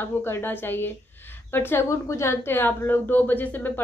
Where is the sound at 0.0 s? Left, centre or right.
Left.